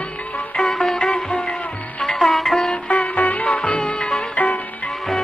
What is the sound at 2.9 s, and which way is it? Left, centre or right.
Music, left.